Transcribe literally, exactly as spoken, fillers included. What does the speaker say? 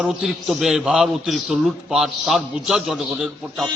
অতিরিক্ত ব্যয়ভার, অতিরিক্ত লুটপাট, তার বোঝা জনগণের উপর চাপ।